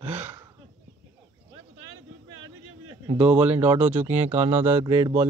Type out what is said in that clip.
दो बॉलें डॉट हो चुकी हैं। Kanha the great ball.